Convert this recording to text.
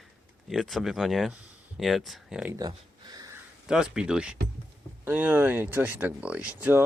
Jedz sobie, panie. Jedz, ja idę. To Spiduś. Ojej, co się tak boisz, co?